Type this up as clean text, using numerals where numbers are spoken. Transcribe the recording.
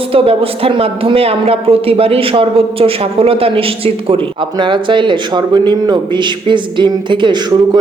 ব্যবস্থার মাধ্যমে আমরা প্রতিবারই সর্বোচ্চ সফলতা নিশ্চিত করি। আপনারা চাইলে সর্বনিম্ন 20 পিস ডিম থেকে শুরু করে।